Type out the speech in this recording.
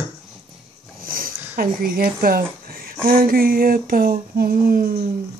Hungry hippo. Hungry hippo. Mm.